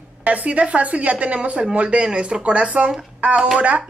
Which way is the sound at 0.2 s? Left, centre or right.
Right.